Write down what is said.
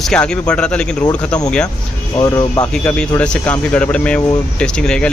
उसके आगे भी बढ़ रहा था लेकिन रोड ख़त्म हो गया और बाकी का भी थोड़े से काम की गड़बड़ में वो टेस्टिंग रहेगा।